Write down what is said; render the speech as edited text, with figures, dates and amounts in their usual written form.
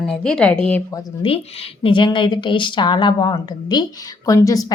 అనేది రెడీ అయిపోతుంది. నిజంగా అయితే టేస్ట్ చాలా బాగుంటుంది. కొంచెం.